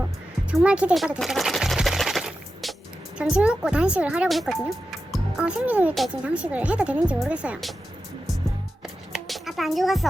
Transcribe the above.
정말 기대해봐도 될 것 같아요. 점심 먹고 단식을 하려고 했거든요. 생리통일 때 지금 단식을 해도 되는지 모르겠어요. 아빠 안 죽었어.